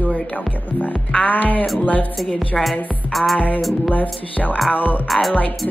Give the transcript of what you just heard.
Don't give a fuck. I love to get dressed. I love to show out. I like to